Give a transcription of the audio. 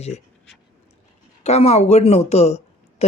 काम अवघड नव्हतं.